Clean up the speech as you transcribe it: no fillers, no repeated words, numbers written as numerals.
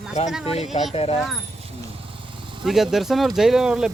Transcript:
ಕ್ರಾಂತಿ, ಕಾಟೇರ. ಈಗ ದರ್ಶನ್ ಅವ್ರು ಜೈಲವರಲ್ಲೇ.